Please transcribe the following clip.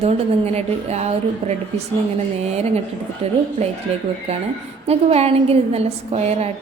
അതുകൊണ്ട് ഇങ്ങനെ ആ ഒരു ബ്രെഡ് പീസിനെ ഇങ്ങനെ നേരെ ഇങ്ങോട്ട് എടുത്തിട്ടൊരു പ്ലേറ്റിലേക്ക് വെക്കുകയാണ്. നിങ്ങൾക്ക് വേണമെങ്കിൽ ഇത് നല്ല സ്ക്വയറായിട്ട്.